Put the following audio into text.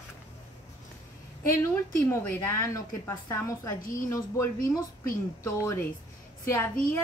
El último verano que pasamos allí nos volvimos pintores. Se había